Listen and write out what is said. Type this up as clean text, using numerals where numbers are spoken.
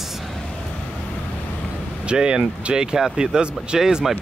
Jay and Jay, Kathy, those Jay is my